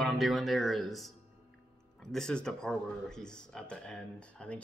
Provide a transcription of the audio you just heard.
What I'm doing there is, this is the part where he's at the end. I think.